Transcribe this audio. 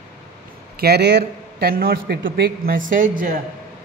Carrier 10 nodes peak to peak, message.